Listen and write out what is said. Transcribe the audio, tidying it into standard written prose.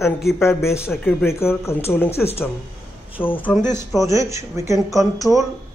And keypad based circuit breaker controlling system. So from this project we can control